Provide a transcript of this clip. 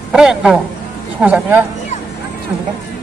Prendo, scusami, Scusami.